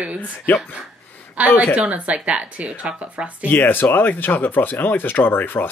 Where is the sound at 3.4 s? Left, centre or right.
Left.